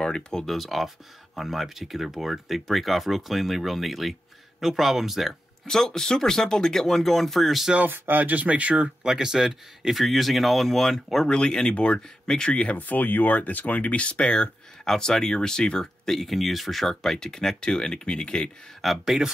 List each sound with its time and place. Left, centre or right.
0.0 s speech: centre
0.6 s speech: centre
5.7 s speech: centre
7.7 s speech: right; by 11.2 s centre
11.2 s speech: centre
12.7 s speech: left
18.8 s speech: centre